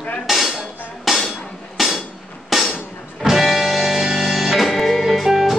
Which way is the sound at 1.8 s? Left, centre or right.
Centre.